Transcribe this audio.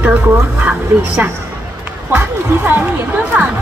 德国好利善。华品集团年终场。